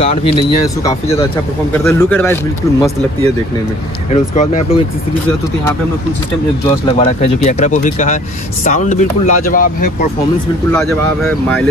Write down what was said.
भी नहीं है, इसको काफ़ी ज़्यादा अच्छा परफॉर्म करता है। Look and wise बिल्कुल मस्त लगती है देखने में। एंड उसके बाद मैं आप लोग एक सीरीज तो यहाँ पे हम लोग full system exhaust लगवा रखा है जो कि अक्रापोविक का है। साउंड बिल्कुल लाजवाब है, परफॉर्मेंस बिल्कुल लाजवाब है, माइलेज।